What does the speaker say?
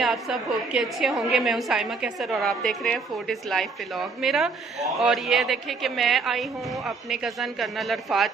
आप सब होप के अच्छे होंगे। मैं हूँ साइमा कैसर और आप देख रहे हैं food is life vlog मेरा। और ये देखें कि मैं आई हूँ अपने कज़न कर्नल अरफात।